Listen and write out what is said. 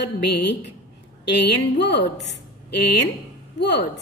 Make AN words. AN words.